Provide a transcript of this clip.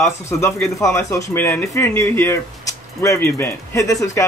Awesome, so don't forget to follow my social media, and if you're new here, wherever you've been, hit the subscribe.